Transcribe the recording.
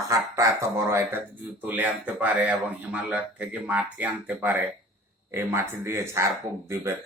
পাহাড়টা এত বড়, এটা যদি তুলে আনতে পারে এবং হিমালয় থেকে মাটি আনতে পারে, এই মাটি দিয়ে ঝাড়ফুঁক দিবে।